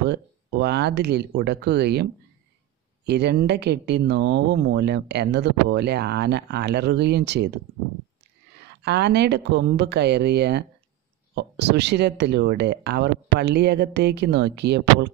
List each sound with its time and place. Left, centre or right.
0.0 s speech: right
3.1 s speech: right
8.6 s speech: right